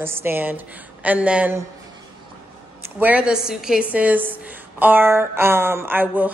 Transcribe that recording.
The stand. And then where the suitcases are, I will